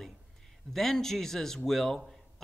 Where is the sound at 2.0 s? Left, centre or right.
Centre.